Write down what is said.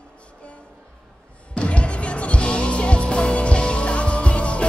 Kiedy więc odnowić się, przypomnieć, jaki zaszczyt.